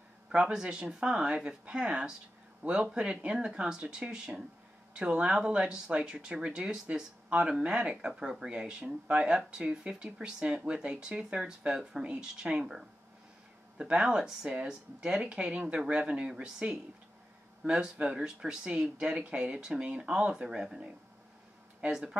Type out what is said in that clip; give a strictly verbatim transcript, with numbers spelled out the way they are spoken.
Proposition five, if passed, will put it in the Constitution to allow the legislature to reduce this automatic appropriation by up to fifty percent with a two-thirds vote from each chamber. The ballot says dedicating the revenue received. Most voters perceive dedicated to mean all of the revenue. As the